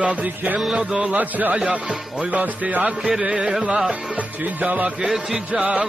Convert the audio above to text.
Dikhel odola čhaja, oj vaste akerela, činđala ke činđala.